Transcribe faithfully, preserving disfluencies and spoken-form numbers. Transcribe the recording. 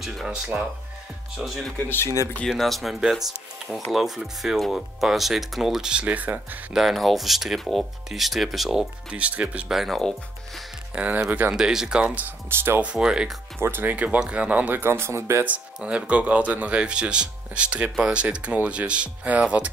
Aan slaap. Zoals jullie kunnen zien heb ik hier naast mijn bed ongelooflijk veel paracetamolletjes liggen. Daar een halve strip op, die strip is op, die strip is bijna op. En dan heb ik aan deze kant, stel voor ik word in één keer wakker aan de andere kant van het bed. Dan heb ik ook altijd nog eventjes een strip paracetamolletjes. Ja, wat